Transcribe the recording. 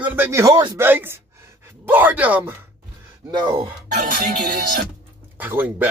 You're gonna make me hoarse, Banks. Boredom. No. I don't think it is. I'm going back.